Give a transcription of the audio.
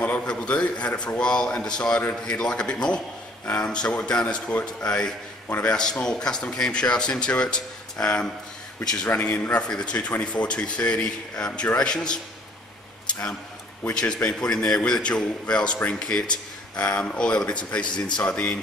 A lot of people do, had it for a while and decided he'd like a bit more. So what we've done is put one of our small custom camshafts into it, which is running in roughly the 224, 230 durations, which has been put in there with a dual valve spring kit, all the other bits and pieces inside the engine.